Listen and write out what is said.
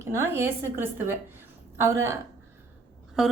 இயேசு கிறிஸ்துவை. அவர்.